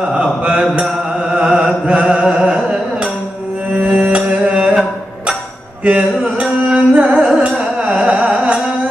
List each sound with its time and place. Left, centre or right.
0.0 s mantra: centre
4.1 s music: right
5.9 s music: centre
7.2 s music: centre